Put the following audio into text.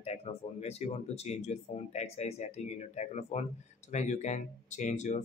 Tecno phone. Guys, you want to change your phone text size setting in your Tecno phone, so when you can change your